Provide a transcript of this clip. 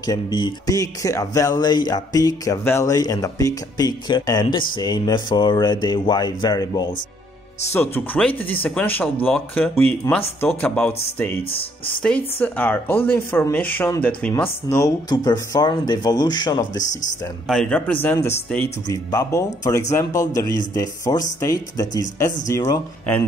Can be peak, a valley, a peak, a valley, and a peak, a peak, and the same for the Y variables. So to create this sequential block, we must talk about states. States are all the information that we must know to perform the evolution of the system. I represent the state with bubble. For example, there is the first state that is S0 and